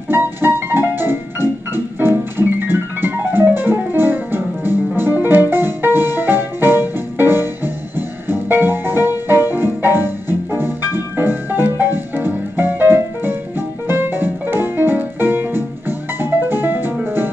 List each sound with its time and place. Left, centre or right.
0.1 s music: right
2.0 s keyboard: right
8.3 s music: right